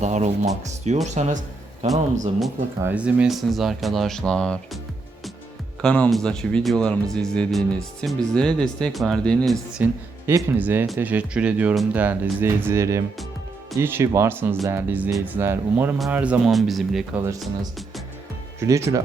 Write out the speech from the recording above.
Olmak istiyorsanız kanalımızı mutlaka izlemelisiniz arkadaşlar. Kanalımızdaki videolarımızı izlediğiniz için, bizlere destek verdiğiniz için hepinize teşekkür ediyorum değerli izleyicilerim. İyi ki varsınız değerli izleyiciler. Umarım her zaman bizimle kalırsınız. Güle güle.